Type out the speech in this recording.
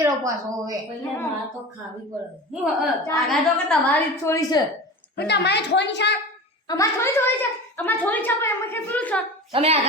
પાછો હવે. પહેલા માર તો ખાવી પડે. હું આગા તો કે તમારી જ છોડી છે. પણ તમારે થોડી છે, અમારે થોડી થોડી છે, અમારે થોડી છે, પણ અમારે પેલું છે. તમે આગા.